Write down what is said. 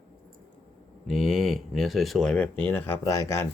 นี่เนื้อสวยๆแบบนี้นะครับ รายการ